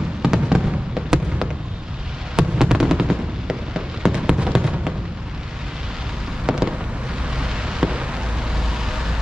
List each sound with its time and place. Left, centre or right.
0.2 s fireworks: centre
2.3 s fireworks: centre
6.4 s fireworks: centre
7.3 s vehicle: centre